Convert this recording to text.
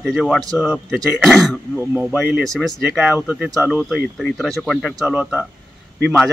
त्याचे व्हॉट्सअप, त्याचे mobile, SMS जे काय होतं ते चालू होतं. इतराचे कॉन्टॅक्ट चालू होता. मी माझ्या.